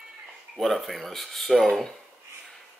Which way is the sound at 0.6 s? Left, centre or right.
Centre.